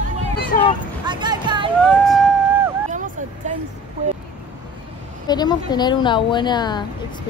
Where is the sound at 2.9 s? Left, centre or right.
Right.